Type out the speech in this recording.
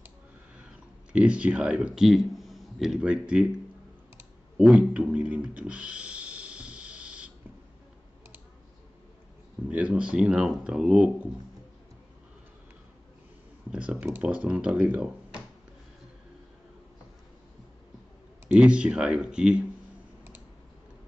Este raio aqui, ele vai ter 8 milímetros. Mesmo assim, não, tá louco. Essa proposta não tá legal. Este raio aqui,